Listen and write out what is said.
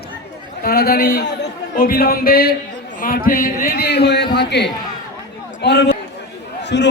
তারা জানি অবিলম্বে মাঠে রেডি হয়ে থাকে। শুরু।